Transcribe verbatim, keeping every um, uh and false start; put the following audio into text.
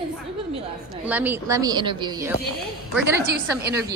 Sleep with me last night. Let me let me interview you. We're gonna do some interviews.